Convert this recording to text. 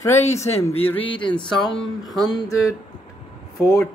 Praise Him, we read in Psalm 114.